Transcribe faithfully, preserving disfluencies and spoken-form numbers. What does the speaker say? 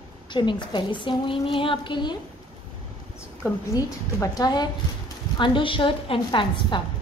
Trimmings पहले से हुई हुई हैं आपके लिए। कंप्लीट दुपट्टा है, under shirt and pants fabric.